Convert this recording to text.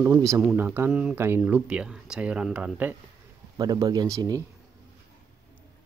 Teman-teman bisa menggunakan kain loop ya, cairan rantai pada bagian sini.